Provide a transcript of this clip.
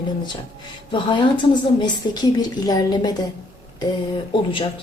Oynanacak ve hayatınızda mesleki bir ilerleme de olacak.